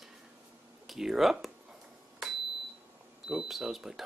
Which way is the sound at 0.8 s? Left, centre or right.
Centre.